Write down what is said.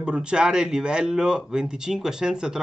Bruciare il livello 25 senza troppo.